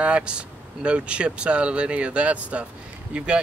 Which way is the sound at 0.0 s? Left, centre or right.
Right.